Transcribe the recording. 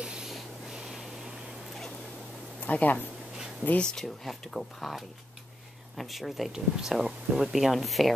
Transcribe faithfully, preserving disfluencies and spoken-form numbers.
I got these two have to go potty. I'm sure they do, so it would be unfair.